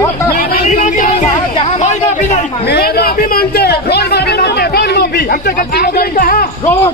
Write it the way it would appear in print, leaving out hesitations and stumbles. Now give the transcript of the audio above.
कोई माफी नहीं, रोज माफी मांगते हैं, रोज माफी मांगते हैं, रोज माफी। हमसे गलती हो गई। रोज।